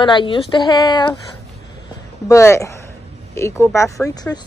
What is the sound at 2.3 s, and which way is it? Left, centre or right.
Speech, centre.